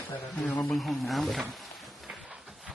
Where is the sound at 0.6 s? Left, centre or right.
Centre.